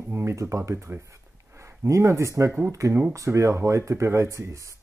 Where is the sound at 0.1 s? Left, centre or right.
Right.